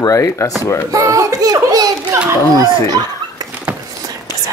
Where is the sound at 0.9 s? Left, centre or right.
Right.